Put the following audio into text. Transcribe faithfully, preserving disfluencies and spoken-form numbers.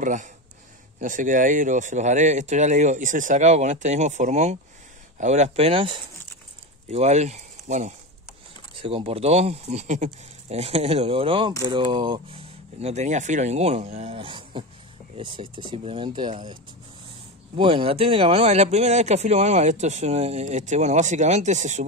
No se queda ahí, luego se los haré. Esto ya le digo, hice el sacado con este mismo formón a duras penas. Igual, bueno, se comportó, lo logró, pero no tenía filo ninguno. Es este, simplemente a esto. Bueno, la técnica manual, es la primera vez que afilo manual. Esto es una, este, bueno, básicamente se supone.